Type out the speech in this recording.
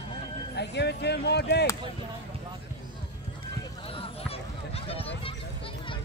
I give it to him all day.